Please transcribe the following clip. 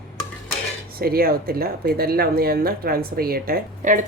ശരിയാവത്തില്ല. അപ്പോൾ ഇതെല്ലാം ഒന്ന് ഞാൻ ട്രാൻസ്ഫർ ചെയ്യട്ടെ. ഞാൻ.